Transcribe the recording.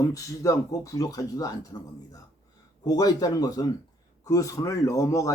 넘치지도 않고 부족하지도 않다는 겁니다. 고가 있다는 것은 그 선을 넘어가.